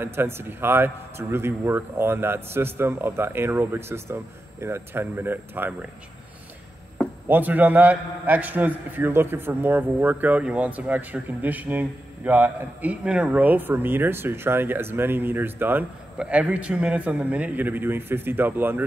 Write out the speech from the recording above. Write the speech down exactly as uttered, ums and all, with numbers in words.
Intensity high to really work on that system of that anaerobic system in that ten minute time range. Once we're done that, extras, if you're looking for more of a workout, you want some extra conditioning, you got an eight minute row for meters, so you're trying to get as many meters done, but every two minutes on the minute, you're gonna be doing fifty double unders.